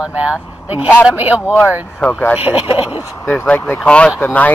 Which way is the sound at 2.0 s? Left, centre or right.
Centre.